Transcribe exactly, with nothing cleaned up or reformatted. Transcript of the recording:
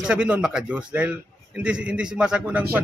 Sabihin nun maka-Diyos dahil hindi hindi sumasagot ng kwan.